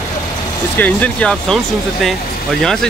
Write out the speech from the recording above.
इसके इंजन की आप साउंड सुन सकते हैं और यहाँ से।